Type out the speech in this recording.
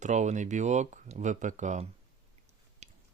Фільтрований білок ВПК.